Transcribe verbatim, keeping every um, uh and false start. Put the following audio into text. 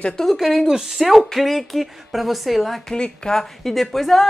É tudo querendo o seu clique pra você ir lá clicar e depois, ah,